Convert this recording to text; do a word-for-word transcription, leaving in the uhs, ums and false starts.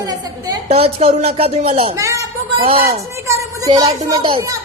रह सकते? टच करू नका तुम्ही मला. मैं आपको कोई हाँ. टच नहीं कर रही, मुझे कोई केला तुम्ही टच. शौक नहीं.